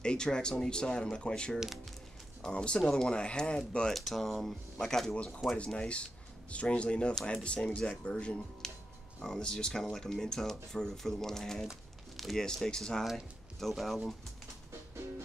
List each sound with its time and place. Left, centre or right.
0.0 s speech: centre
3.9 s speech: centre
5.1 s speech: left
13.6 s speech: centre